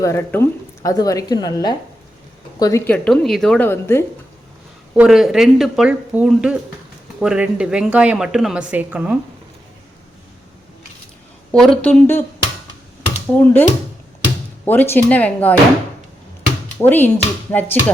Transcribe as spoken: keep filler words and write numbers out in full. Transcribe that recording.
வரட்டும். அது வரைக்கும் நல்லா கொதிக்கட்டும். இதோடு வந்து ஒரு ரெண்டு பல் பூண்டு, ஒரு ரெண்டு வெங்காயம் மட்டும் நம்ம சேர்க்கணும். ஒரு துண்டு பூண்டு, ஒரு சின்ன வெங்காயம், ஒரு இஞ்சி நச்சுக்க.